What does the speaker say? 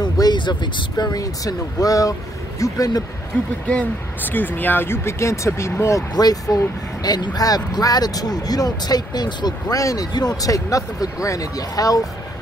Ways of experiencing the world. You begin to be more grateful and you have gratitude. You don't take things for granted. You don't take nothing for granted. Your health,